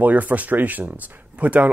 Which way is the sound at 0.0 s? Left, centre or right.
Right.